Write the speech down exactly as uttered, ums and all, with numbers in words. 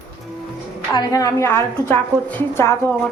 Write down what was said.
আর এখানে আমি আর একটু চা করছি। চা তো আমার।